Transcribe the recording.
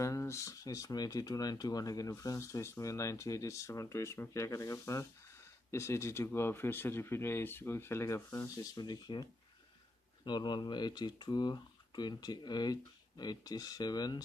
Friends इसमें 82 91 है कि नहीं फ्रेंड्स, तो इसमें 98 87, तो इसमें क्या करेगा फ्रेंड्स, इस 82 को आप फिर से रिपीट में इसको खेलेगा फ्रेंड्स। इसमें देखिए नॉर्मल में 82 28 87।